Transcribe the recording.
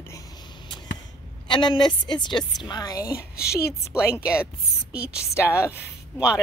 And then this is just my sheets, blankets, beach stuff, water.